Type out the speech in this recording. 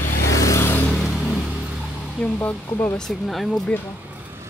Yung bag ko ba basig na ay mo bira.